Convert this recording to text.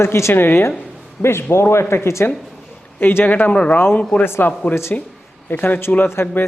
Kitchen area, বেশ বড় একটা কিচেন। এই জায়গাটা আমরা রাউন্ড করে স্ল্যাব করেছি। এখানে চুলা থাকবে,